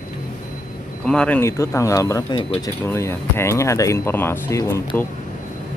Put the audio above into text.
Kemarin itu tanggal berapa ya, gue cek dulu ya. Kayaknya ada informasi untuk